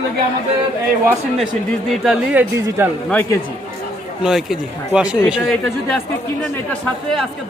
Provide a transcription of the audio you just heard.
আমাদের এই washing machine Disney Italy, এই digital 9 KG. 9 KG washing machine. এটা যদি আজকে কিনেন, এটার সাথে আজকে।